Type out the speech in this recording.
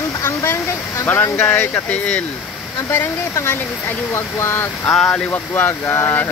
Ang barangay Barangay Cateel. Ang barangay pangalan is Aliwagwag. Ah, Aliwagwag.